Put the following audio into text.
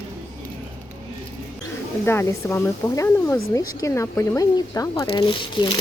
Далі з вами поглянемо знижки на пельмені та варенички.